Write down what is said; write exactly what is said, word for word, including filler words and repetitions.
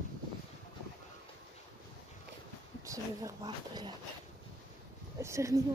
Zuiver water hebben. Is er niemand?